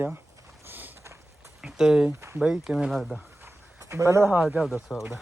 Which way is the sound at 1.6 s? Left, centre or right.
Centre.